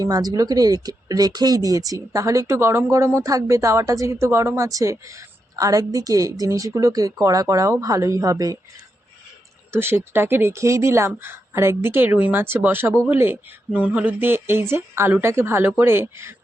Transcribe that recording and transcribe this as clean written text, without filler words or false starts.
মাছগুলোকে রেখেই দিয়েছি, তাহলে একটু গরম গরমও থাকবে, তাওয়াটা যেহেতু গরম আছে, আর একদিকে জিনিসগুলোকে কড়া করাও ভালোই হবে। তো সেটাকে রেখেই দিলাম। আর একদিকে রুই মাছ বসাবো বলে নুন হলুদ দিয়ে এই যে আলুটাকে ভালো করে।